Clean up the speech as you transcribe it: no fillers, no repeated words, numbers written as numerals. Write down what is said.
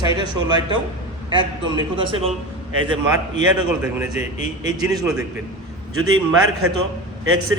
সাইডের শো লাইটটাও একদম নিখুঁত আছে। এবং এই যে মাঠ ইয়াটাগুলো দেখবেন, এই যে এই জিনিসগুলো দেখবেন, যদি মার খাইতো।